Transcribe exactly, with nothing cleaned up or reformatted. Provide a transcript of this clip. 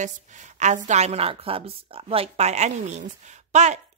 As Diamond Art Clubs, like by any means, but